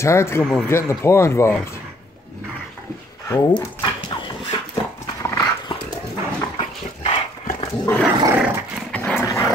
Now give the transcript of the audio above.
Tactical move, getting the paw involved. Oh.